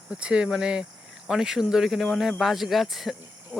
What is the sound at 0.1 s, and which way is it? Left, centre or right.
Speech, centre.